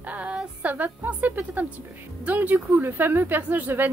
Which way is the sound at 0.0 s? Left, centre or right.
Centre.